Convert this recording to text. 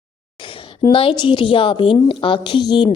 நைஜீரியாவின் அக்கியி.